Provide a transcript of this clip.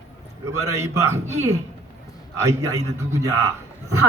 여봐라 이봐. 예. 아, 이 아이는 누구냐?